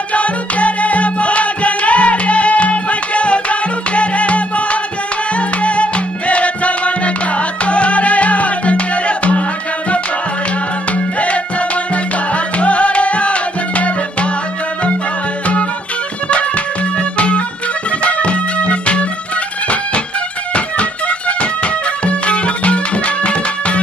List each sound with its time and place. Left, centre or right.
0.1 s music: left
10.9 s music: left
16.3 s music: left
20.5 s music: left